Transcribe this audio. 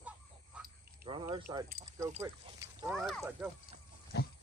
Go on the other side. Go quick. Go on the other side. Go.